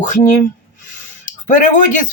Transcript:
Кухні. В переводі з